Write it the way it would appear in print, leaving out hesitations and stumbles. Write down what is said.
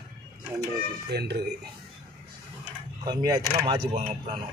2 இருக்குது. கம்மியாச்சுன்னா மாற்றி போங்க பண்ணணும்.